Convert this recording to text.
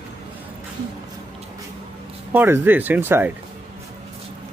What is this inside?